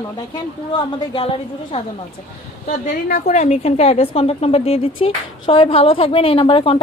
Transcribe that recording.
দেখেন পুরো আমাদের গ্যালারি জুড়ে সাজানো আছে। তো দেরি না করে আমি এখানকার address, contact number দিয়ে দিচ্ছি। সবাই ভালো থাকবেন। এই নাম্বারে কন্ট্যাক্ট।